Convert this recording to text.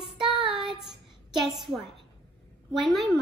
Starts. Guess what? When my